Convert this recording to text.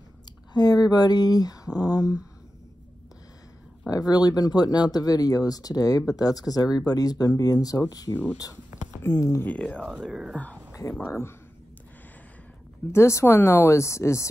Hi everybody. I've really been putting out the videos today, but that's because everybody's been being so cute. Yeah, there. Okay, Marm. This one, though, is